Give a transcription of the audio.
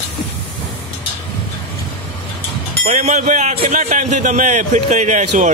પરિમલભાઈ, આ કેટલા ટાઈમથી તમે ફિટ કરી રહ્યા છો?